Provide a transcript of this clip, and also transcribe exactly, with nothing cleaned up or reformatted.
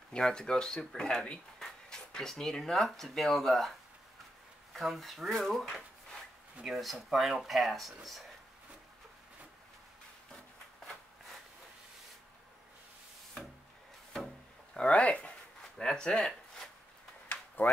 You don't have to go super heavy. Just need enough to be able to come through and give it some final passes. All right, that's it.